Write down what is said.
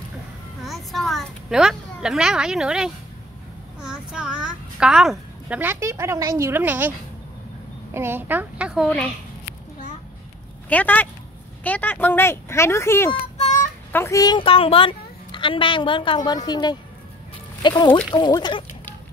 Sao rồi? Nữa, lụm lá bỏ vô nữa đi. Sao hả? Con, lụm lá tiếp ở trong đây nhiều lắm nè. Đây nè, đó, lá khô nè. Kéo tới, bưng đi, hai đứa khiêng. Con khiêng, con bên, anh ba bên, con bên khiêng đi. Ê, con muỗi cắn.